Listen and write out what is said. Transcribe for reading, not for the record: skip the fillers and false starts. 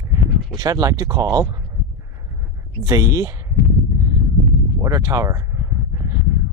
Which I'd like to call the water tower.